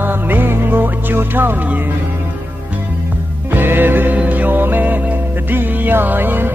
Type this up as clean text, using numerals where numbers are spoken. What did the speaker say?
မင်းကိုအကျိုးထောက်ရင်ဘယ်သူမျောမဲတတိယရင်။